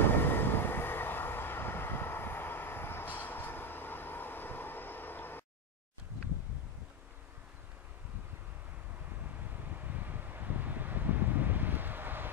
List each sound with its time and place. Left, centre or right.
0.0 s vehicle: left
9.8 s vehicle: right